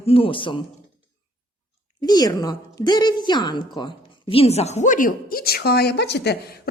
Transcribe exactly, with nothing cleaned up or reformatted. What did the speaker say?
Носом. Вірно, Дерев'янко. Він захворів і чхає. Бачите,